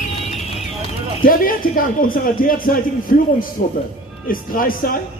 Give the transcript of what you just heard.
Der Werdegang unserer derzeitigen Führungstruppe ist Kreissaal,